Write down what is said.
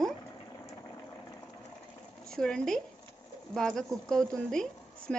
చూడండి, బాగా కుక్ అవుతుంది. స్మెల్.